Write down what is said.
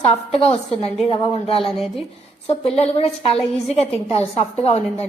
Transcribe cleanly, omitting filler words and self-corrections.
సాఫ్ట్గా వస్తుందండి రవ్వ ఉండ్రాలు అనేది. సో పిల్లలు కూడా చాలా ఈజీగా తింటారు సాఫ్ట్గా ఉన్నిందంటే.